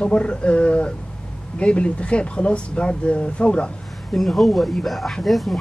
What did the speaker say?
يعتبر جايب الانتخاب خلاص بعد ثورة، ان هو يبقى احداث.